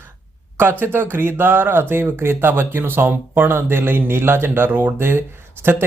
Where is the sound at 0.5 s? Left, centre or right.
Right.